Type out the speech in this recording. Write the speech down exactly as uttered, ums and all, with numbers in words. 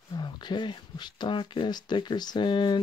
Okay, Moustakas, Dickerson.